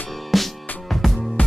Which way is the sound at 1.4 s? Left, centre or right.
Left.